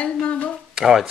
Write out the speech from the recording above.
Tellement bon. Ah ouais.